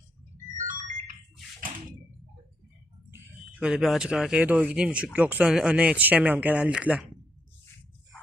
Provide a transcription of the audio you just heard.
Şöyle birazcık arkaya doğru gideyim çünkü yoksa öne yetişemiyorum genellikle.